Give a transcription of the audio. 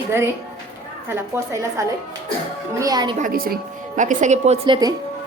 घर आहे. चला, पोचायला चालू मी आणि भाग्यश्री, बाकी सगळे पोचले ते.